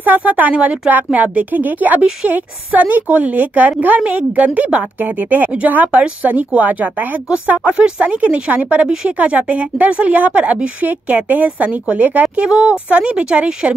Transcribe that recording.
साथ साथ आने वाले ट्रैक में आप देखेंगे कि अभिषेक सनी को लेकर घर में एक गंदी बात कह देते हैं, जहां पर सनी को आ जाता है गुस्सा और फिर सनी के निशाने पर अभिषेक आ जाते हैं। दरअसल यहाँ पर अभिषेक कहते हैं सनी को लेकर कि वो सनी बेचारे।